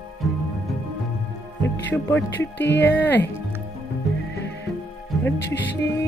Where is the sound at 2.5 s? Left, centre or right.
Left.